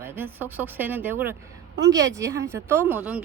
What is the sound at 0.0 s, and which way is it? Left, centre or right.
A woman's voice, centre.